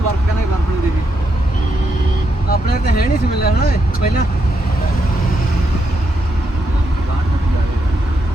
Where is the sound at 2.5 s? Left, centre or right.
Left.